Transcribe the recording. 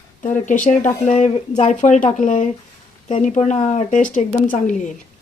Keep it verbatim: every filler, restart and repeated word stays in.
तर केशर टाकलं आहे, जायफळ टाकलं आहे, त्यांनी पण टेस्ट एकदम चांगली येईल.